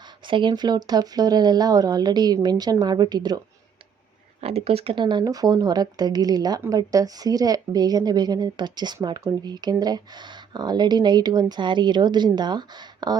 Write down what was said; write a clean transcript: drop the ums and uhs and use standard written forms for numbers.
Second floor, third ಫ್ಲೋರಲ್ಲೆಲ್ಲ ಅವ್ರು already mention ಮಾಡಿಬಿಟ್ಟಿದ್ರು. ಅದಕ್ಕೋಸ್ಕರ ನಾನು ಫೋನ್ ಹೊರಗೆ ತೆಗಿಲಿಲ್ಲ. ಬಟ್ ಸೀರೆ ಬೇಗನೆ ಬೇಗನೆ ಪರ್ಚೇಸ್ ಮಾಡ್ಕೊಂಡ್ವಿ, ಏಕೆಂದರೆ ಆಲ್ರೆಡಿ ನೈಟ್ಗೆ ಒಂದು ಸ್ಯಾರಿ ಇರೋದರಿಂದ.